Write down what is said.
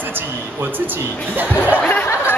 我自己。